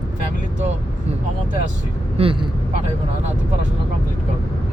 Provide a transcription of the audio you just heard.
Family তো অমতে আসছি, হুম হুম পাঠাইবো না, না তুই পড়াশোনা কমপ্লিট কর।